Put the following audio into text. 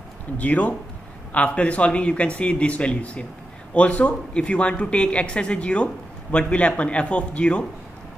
0. After resolving, you can see this value is here. Also, if you want to take x as a 0, what will happen? F of 0.